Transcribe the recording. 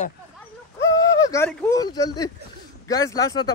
Gari khul jaldi. Guys, last ma.